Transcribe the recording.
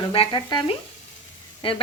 ব্যাটারটা আমি।